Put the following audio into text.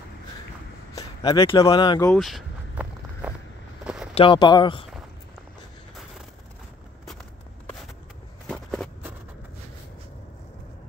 Avec le volant à gauche, campeur.